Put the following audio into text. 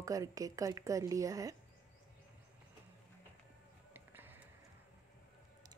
करके कट कर लिया है।